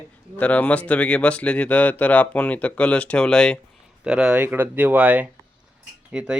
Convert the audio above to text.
तर मस्तपैकी बसले तिथं. तर आपण इथं कलश ठेवलाय, तर इकडं दिवा आहे इथं.